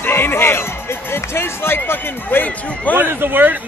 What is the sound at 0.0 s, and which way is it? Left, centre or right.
Speech, left.